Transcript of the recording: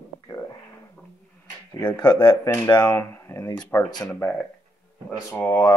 Okay. So you got to cut that fin down and these parts in the back. This will allow